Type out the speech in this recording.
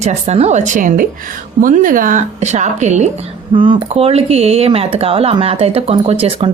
చేస్తాను, వచ్చేయండి. ముందుగా షాప్కి వెళ్ళి కోళ్ళకి ఏ ఏ మేత కావాలో ఆ మేత అయితే కొనుక్కొచ్చేసుకుంటాను.